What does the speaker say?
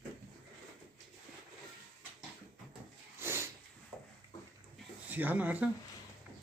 Siyah nerede?